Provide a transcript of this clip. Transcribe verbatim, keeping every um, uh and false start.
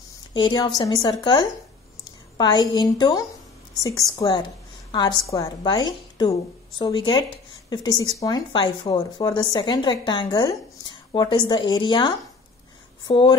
Area of semicircle, pi into six square r square by two. So we get fifty-six point five four. For the second rectangle, what is the area? four.